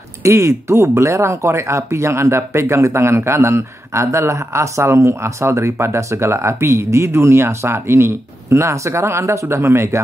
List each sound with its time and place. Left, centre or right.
0.2 s speech: right